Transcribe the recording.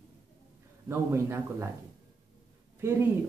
9 महिनाको लागि। फेरि।